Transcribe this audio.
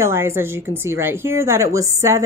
Realize, as you can see right here, that it was 7.